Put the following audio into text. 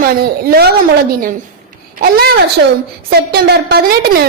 ലോകമുള ദിനം. എല്ലാ വർഷവും സെപ്റ്റംബർ 18-നാണ്.